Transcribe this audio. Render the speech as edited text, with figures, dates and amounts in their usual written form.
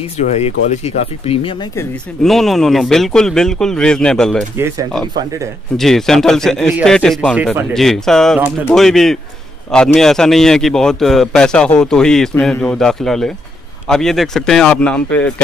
Fees जो है ये कॉलेज की काफ़ी प्रीमियम है क्या reasonable? No no no no, बिल्कुल बिल्कुल रीजनेबल है। ये सेंट्रली फंडेड है? जी, सेंट्रल से स्टेट स्पॉन्सर्ड है जी। कोई भी आदमी ऐसा नहीं है कि बहुत पैसा हो तो ही इसमें जो दाखिला ले। आप ये देख सकते हैं, आप नाम पे।